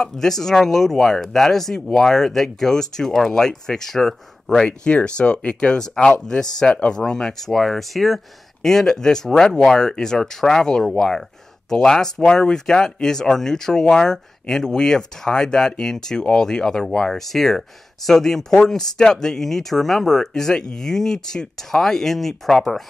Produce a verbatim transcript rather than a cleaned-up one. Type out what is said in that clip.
This is our load wire. That is the wire that goes to our light fixture right here. So it goes out this set of Romex wires here, and this red wire is our traveler wire. The last wire we've got is our neutral wire, and we have tied that into all the other wires here. So the important step that you need to remember is that you need to tie in the proper